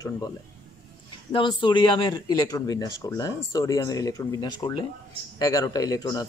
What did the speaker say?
বলে। যেমন সোডিয়ামের ইলেকট্রন বিন্যাস করলে, সোডিয়ামের ইলেকট্রন বিন্যাস করলে 11টা ইলেকট্রন।